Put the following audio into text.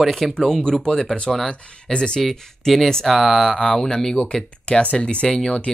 Por ejemplo, un grupo de personas, es decir, tienes a un amigo que hace el diseño,